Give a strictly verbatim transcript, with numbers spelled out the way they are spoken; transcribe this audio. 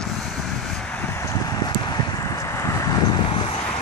(no speech)